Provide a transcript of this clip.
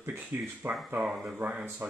Big huge black bar on the right hand side.